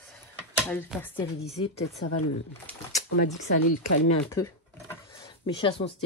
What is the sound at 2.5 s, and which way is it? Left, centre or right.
Speech, centre.